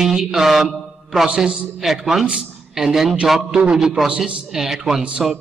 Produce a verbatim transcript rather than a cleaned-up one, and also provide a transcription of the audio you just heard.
Be uh, processed at once, and then job two will be processed uh, at once. So.